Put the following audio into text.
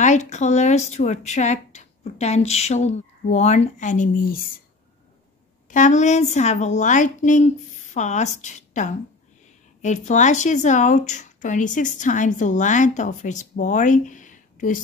Bright colors to attract potential warn enemies. Chameleons have a lightning fast tongue. It flashes out 26 times the length of its body to